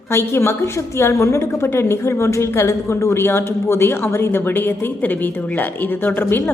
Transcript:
ஐக்கிய மக்கள் சக்தியால் முன்னெடுக்கப்பட்ட நிகழ்வொன்றில் கலந்து கொண்டு உரையாற்றும் போதே அவர் இந்த விடயத்தை தெரிவித்துள்ளார். இது தொடர்பில்